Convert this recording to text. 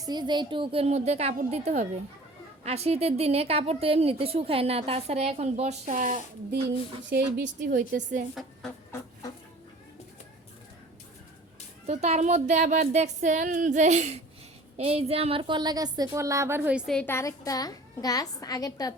যে এইটুকের মধ্যে কাপড় দিতে হবে। আর শীতের দিনে কাপড় তো এমনিতে শুকায় না, তাছাড়া এখন বর্ষা দিন, সেই বৃষ্টি হইতেছে। তো তার মধ্যে আবার দেখছেন যে এই যে আমার কলা গাছে কলা আবার হয়েছে, এটা আরেকটা গাছ, আগেরটা।